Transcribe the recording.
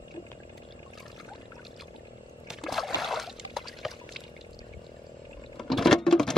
(no speech)